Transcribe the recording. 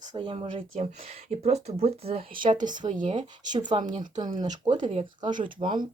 В своєму житті. І просто будете захищати своє, щоб вам ніхто не нашкодив, як кажуть, вам.